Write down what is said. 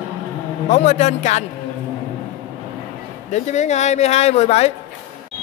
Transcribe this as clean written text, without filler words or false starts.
Bóng ở trên cành. Điểm cho Biến 22-17.